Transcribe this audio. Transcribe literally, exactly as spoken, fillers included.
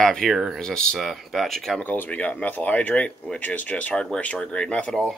Have here is this uh, batch of chemicals. We got methyl hydrate, which is just hardware store grade methanol.